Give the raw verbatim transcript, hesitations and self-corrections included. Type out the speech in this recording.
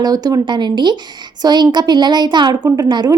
అవుతూ ఉంటానండి. సో ఇంకా పిల్లలు అయితే ఆడుకుంటున్నారు.